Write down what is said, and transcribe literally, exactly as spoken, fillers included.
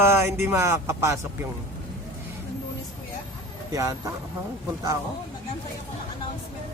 Hindi makapasok yung Nung Lunes, kuya. Yata. Ha? Punta ako. Oo, nagantay ako ng announcement.